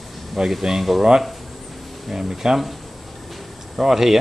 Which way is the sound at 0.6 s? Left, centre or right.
Centre.